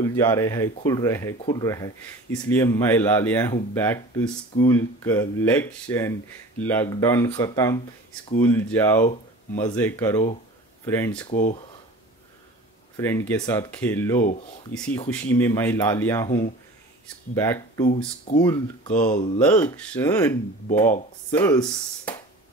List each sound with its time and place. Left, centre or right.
0.0 s speech: centre
11.2 s speech: left
12.9 s speech: centre
17.4 s speech: centre
17.8 s speech: left
18.4 s speech: centre
19.0 s speech: left
19.3 s speech: centre